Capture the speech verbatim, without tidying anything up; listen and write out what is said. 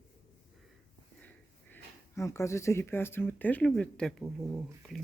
А оказується, гіпеаструми теж люблять теплу вологу клімат.